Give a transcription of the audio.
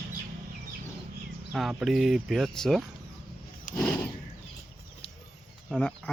આ આપણી ભેંસ છે અને.